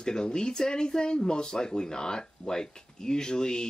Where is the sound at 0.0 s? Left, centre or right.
Centre.